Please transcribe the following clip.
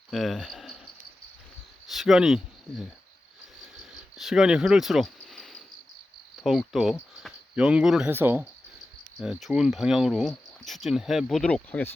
시간이 흐를수록 더욱더 연구를 해서 좋은 방향으로 추진해 보도록 하겠습니다.